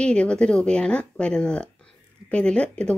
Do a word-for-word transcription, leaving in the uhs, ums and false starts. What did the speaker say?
ഇരുപത് രൂപയാണ് വരുന്നത്. അപ്പോൾ ഇതിൽ ഇത്.